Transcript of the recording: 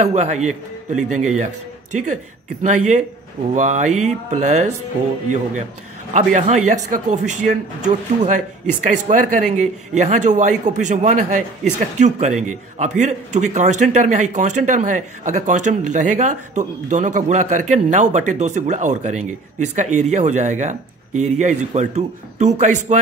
हुआ है एक, तो लिख देंगे एक्स, ठीक है। कितना ये y plus 4 ये हो गया। अब यहाँ x का कोफिशिएंट जो 2 है इसका स्क्वायर करेंगे, यहाँ जो y coefficient 1 है इसका क्यूब करेंगे। और फिर चूंकि कांस्टेंट टर्म यहाँ कांस्टेंट टर्म है, अगर कांस्टेंट रहेगा तो दोनों का गुणा करके 9/2 से गुणा और करेंगे, तो इसका एरिया हो जाएगा, area is equal to 2 का स्क्वायर।